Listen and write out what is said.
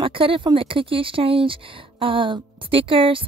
I cut it from the Cookie Exchange sticker.